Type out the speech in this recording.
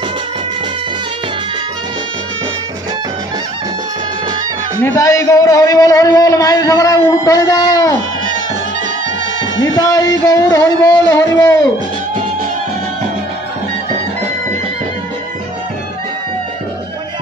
নিতাই গৌর হরিবল হরিবল, মায়ের সকলে উঠে দাও। নিতাই গৌর হরিবল হরিবল।